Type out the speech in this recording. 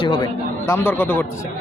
হবে। দাম দর কত করতেছে?